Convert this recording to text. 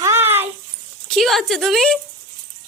High, কি করছো তুমি?